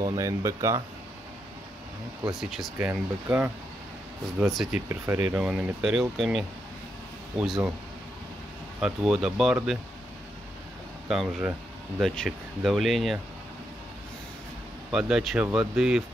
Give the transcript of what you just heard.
На НБК. Классическая НБК с 20 перфорированными тарелками. Узел отвода барды. Там же датчик давления. Подача воды в